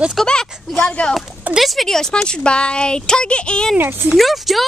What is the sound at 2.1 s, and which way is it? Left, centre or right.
Speech, centre.